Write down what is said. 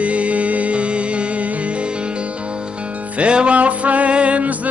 Farewell, friends.